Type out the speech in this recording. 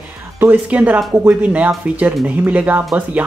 तो इसके अंदर आपको कोई भी नया फीचर नहीं मिलेगा, बस यहाँ।